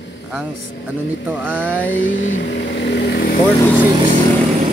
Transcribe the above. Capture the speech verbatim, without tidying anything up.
Ang ano nito ay forty-six.